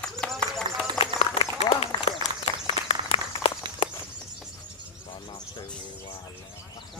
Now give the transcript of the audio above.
Panas walah.